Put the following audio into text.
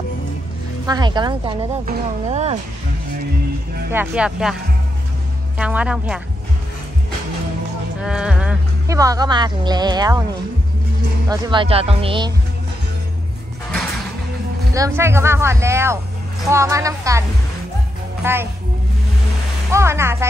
มาให้กำลังใจเด้อพี่น้องเด้อ เพีย เพีย เพีย ย่างมาทางเพีย พี่บอยก็มาถึงแล้วนี่ รถพี่บอยจอดตรงนี้ เริ่มใช่ก็มาฮอดแล้ว พอมานำกัน ไป โอ้ หน้าใส